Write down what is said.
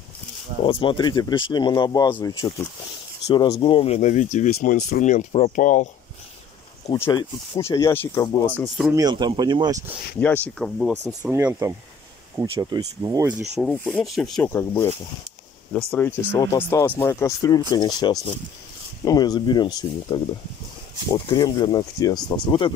Вот смотрите, пришли мы на базу, и что тут? Все разгромлено, видите, весь мой инструмент пропал. Тут куча ящиков было с инструментом, понимаешь? Ящиков было с инструментом куча, то есть гвозди, шурупы, ну все как бы это для строительства. Вот осталась моя кастрюлька несчастная. Ну, мы ее заберем сегодня тогда. Вот крем для ногтей остался. Вот эту.